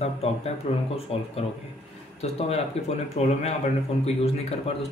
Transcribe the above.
आप talkback problem को solve करोगे। दोस्तों अगर आपके फ़ोन में प्रॉब्लम है, आप अपने फ़ोन को यूज़ नहीं कर पा रहे।